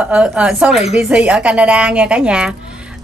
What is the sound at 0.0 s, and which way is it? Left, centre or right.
Speech, centre.